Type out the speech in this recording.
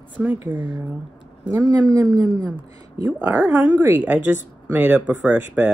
It's my girl. Yum, yum, yum, yum, yum. You are hungry. I just made up a fresh batch.